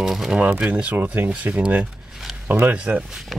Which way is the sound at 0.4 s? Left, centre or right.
Right.